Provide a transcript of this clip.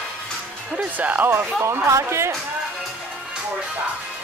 What is that? Oh, a phone pocket?